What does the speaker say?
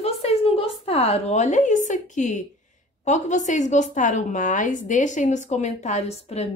Vocês não gostaram? Olha isso aqui. Qual que vocês gostaram mais? Deixem nos comentários para